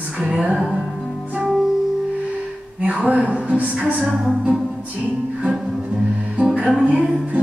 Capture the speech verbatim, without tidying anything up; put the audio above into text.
Взгляд. Михаил, сказал он тихо, ко мне.